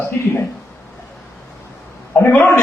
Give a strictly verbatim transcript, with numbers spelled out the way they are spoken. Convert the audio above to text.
असते की नाही? आणि म्हणून.